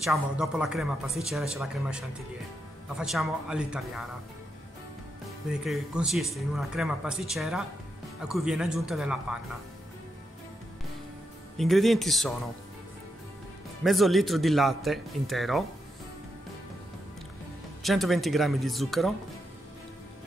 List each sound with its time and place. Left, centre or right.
0.0 s a man's voice: centre
5.5 s a man's voice: centre
11.5 s a man's voice: centre
13.8 s a man's voice: centre
17.8 s a man's voice: centre